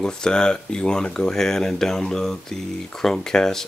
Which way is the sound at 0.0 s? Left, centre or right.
Centre.